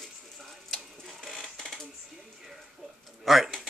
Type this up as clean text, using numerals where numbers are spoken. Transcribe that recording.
Alright.